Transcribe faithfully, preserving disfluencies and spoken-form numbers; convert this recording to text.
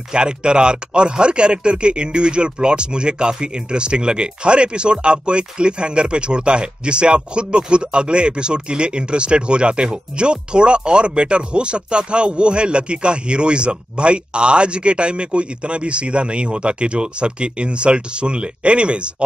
Character arc और हर character के individual plots मुझे काफी इंटरेस्टिंग लगे। हर एपिसोड आपको एक क्लिफ हैंगर पे छोड़ता है, जिससे आप खुद ब खुद अगले एपिसोड के लिए इंटरेस्टेड हो जाते हो। जो थोड़ा और बेटर हो सकता था वो है लकी का हीरोइज्म। भाई आज के टाइम में कोई इतना भी सीधा नहीं होता कि जो सबकी इंसल्ट सुन ले। एनीवेज।